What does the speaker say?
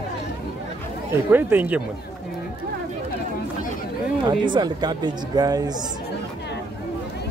Hey, kwete inge mwe. These are the cabbage, guys.